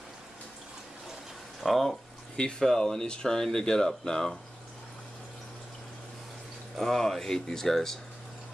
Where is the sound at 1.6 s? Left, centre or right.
Centre.